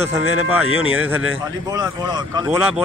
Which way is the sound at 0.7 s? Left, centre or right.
Right.